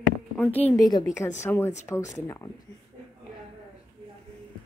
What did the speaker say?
I'm getting bigger because someone's posting on.